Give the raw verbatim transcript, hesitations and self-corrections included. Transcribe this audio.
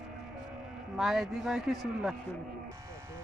মায়েদি কয় কি চুল লাগছে।